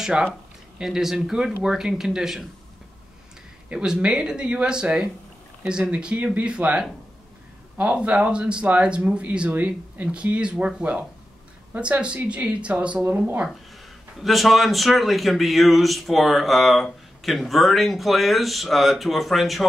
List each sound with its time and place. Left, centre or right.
0.0 s speech: centre
3.6 s speech: centre
13.0 s speech: right
14.2 s a man's voice: centre